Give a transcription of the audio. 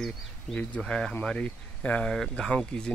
ये जो है हमारी गांव की।